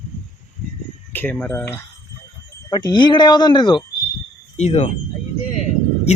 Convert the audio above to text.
Camera. But ಈ ಗಿಡ ಯಾವ್ದನ್ರಿ ಇದು? ಇದು.